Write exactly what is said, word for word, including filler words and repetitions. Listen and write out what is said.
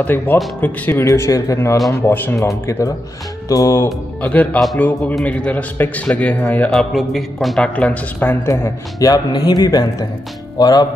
एक बहुत क्विक सी video share करने वाला हूँ Bausch and Lomb की तरह। तो अगर आप लोगों को भी मेरी तरह स्पेक्स लगे हैं या आप लोग भी कॉन्टैक्ट लेंसेज पहनते हैं या आप नहीं भी पहनते हैं और आप।